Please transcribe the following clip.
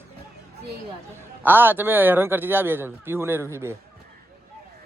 હા, તમે હેરાન કરતી હતી આ બે જણ, પીહુ ને રૂહી બે.